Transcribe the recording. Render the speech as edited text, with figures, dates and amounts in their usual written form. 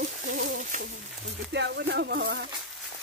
Aunque sea una, vamos a bajar.